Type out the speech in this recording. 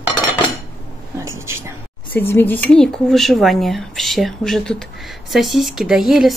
Отлично. С этими детьми никакого выживания вообще. Уже тут сосиски доели.